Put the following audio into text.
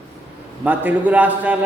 మా తెలుగు రాష్ట్రాల.